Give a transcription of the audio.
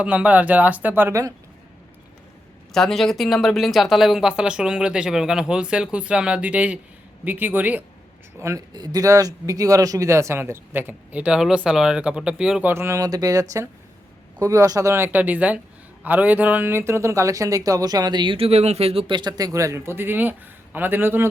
Number. আর যারা আসতে পারবেন, চাঁদনি চকের 3 নম্বর বিল্ডিং, চারতলা এবং পাঁচতলা শোরুমগুলোতে এসে পারবেন, কারণ হোলসেল খুচরা আমরা দুইটাই বিক্রি করি, দুইটা বিক্রি করার সুবিধা আছে আমাদের। দেখেন, এটা হলো সালোয়ারের কাপড়টা, পিওর কটনের মধ্যে পেয়ে যাচ্ছেন, খুবই অসাধারণ একটা ডিজাইন। আরও এই ধরনের নিত্য নতুন কালেকশন দেখতে অবশ্যই আমাদের ইউটিউব এবং ফেসবুক পেজটার থেকে ঘুরে আসবেন। প্রতিদিনই আমাদের নতুন।